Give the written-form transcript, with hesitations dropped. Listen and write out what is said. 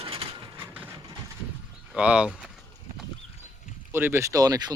Wow, পরিবেশটা অনেক সুন্দর।